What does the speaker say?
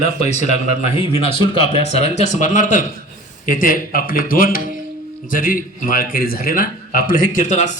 पैसे लागणार नाही, विनाशुल्क आपल्या सरांच्या स्मरणार्थ येथे आपले दोन जरी माळकरी झाले ना, आपलं हे कीर्तन आज.